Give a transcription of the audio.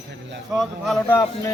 সহজ ভালোটা আপনি।